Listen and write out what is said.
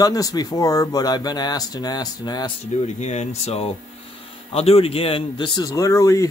Done this before, but I've been asked and asked and asked to do it again, so I'll do it again. This is literally